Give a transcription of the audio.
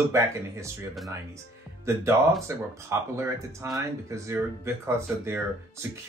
Look back in the history of the 90s. The dogs that were popular at the time because of their security.